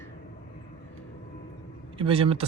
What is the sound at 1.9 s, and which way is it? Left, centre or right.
Speech, centre.